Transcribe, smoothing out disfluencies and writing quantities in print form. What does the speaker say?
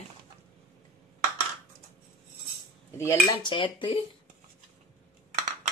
இது எல்லாம் சேர்த்து.